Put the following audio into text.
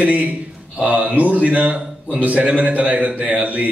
100 ದಿನ ಒಂದು ಸೆರೆಮನೆ ತರ ಇರುತ್ತೆ ಅಲ್ಲಿ.